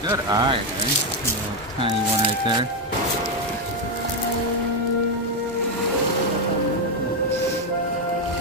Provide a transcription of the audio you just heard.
Good eye, eh? A little tiny one right there.